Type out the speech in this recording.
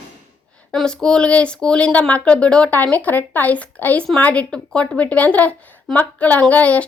ನಮ್ಮ ಸ್ಕೂಲಿಂದ ಮಕ್ಳು ಬಿಡೋ ಟೈಮಿಗೆ correct ice ice ಮಾಡಿಟ್ಟು ಕೊಟ್ಬಿಟ್ವಿ ಅಂದ್ರೆ ಮಕ್ಳು ಹಂಗೆ.